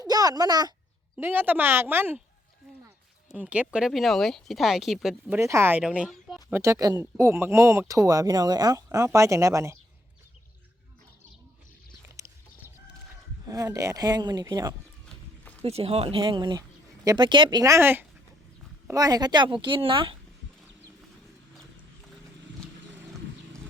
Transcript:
ยอดมันนะ ดึงเอาแต่หมากมัน เก็บก็ได้พี่น้องเอ้ย สิถ่ายคลิปก็บ่ได้ถ่ายดอกนี่ บ่จักอันอุ้มหมากโมหมากถั่วพี่น้องเอ้ย เอ้า เอ้า ไปจั่งใดบัดนี้ แดดแฮงมื้อนี้พี่น้อง คือสิฮ้อนแฮงมื้อนี้ อย่าไปเก็บอีกนะเฮ้ย เอาไว้ให้เขาเจ้าผู้กินนะ